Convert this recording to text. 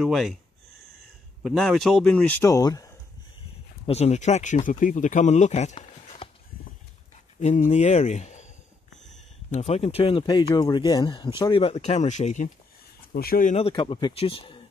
Away. But now it's all been restored as an attraction for people to come and look at in the area. Now if I can turn the page over again, I'm sorry about the camera shaking, I'll show you another couple of pictures.